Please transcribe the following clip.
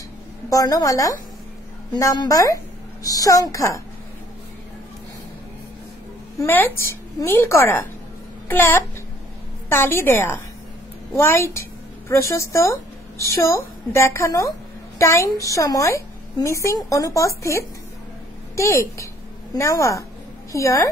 বর্ণমালা, নাম্বার সংখ্যা, ম্যাচ মিল করা, ক্ল্যাপ তালি দেয়া, ওয়াইড প্রশস্ত, শো দেখানো, টাইম সময়, মিসিং অনুপস্থিত, টেক নেওয়া, হিয়ার।